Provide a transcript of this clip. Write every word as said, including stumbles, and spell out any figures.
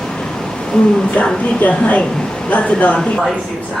อืมการที่จะให้ราษฎรที่ร้อยสิบสาม